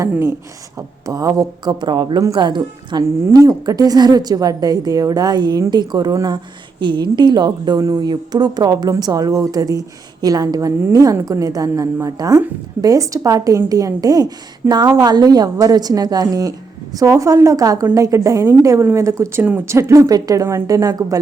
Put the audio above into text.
అన్నీ. అబ్బా, ఒక్క ప్రాబ్లం కాదు, అన్నీ ఒక్కటేసారి వచ్చి పడ్డాయి. దేవుడా, ఏంటి కరోనా, ఏంటి లాక్డౌను, ఎప్పుడు ప్రాబ్లం సాల్వ్ అవుతుంది, ఇలాంటివన్నీ అనుకునేదాన్ని అనమాట. బెస్ట్ పార్ట్ ఏంటి అంటే నా వాళ్ళు ఎవ్వరు వచ్చినా కానీ సోఫాల్లో కాకుండా ఇక్కడ డైనింగ్ టేబుల్ మీద కూర్చుని ముచ్చట్లు పెట్టడం అంటే నాకు.